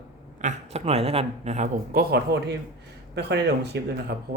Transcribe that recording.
อ่ะสักหน่อยแล้วกันนะครับผมก็ขอโทษที่ไม่ค่อยได้ลงคลิปด้วยนะครับเพราะ